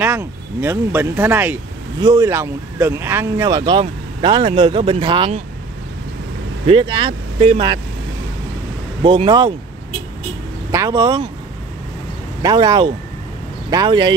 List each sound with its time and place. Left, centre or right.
0.0 s speech: centre
6.7 s speech: right
9.0 s speech: right
10.7 s speech: centre
12.4 s speech: centre